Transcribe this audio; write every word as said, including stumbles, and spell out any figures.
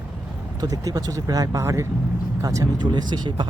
তো দেখতেই পাচ্ছ যে প্রায় পাহাড়ের কাছে আমি চলে এসেছি। সেই পাহাড়।